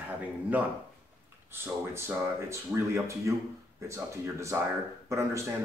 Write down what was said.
Having none. So it's really up to you. It's up to your desire. But understand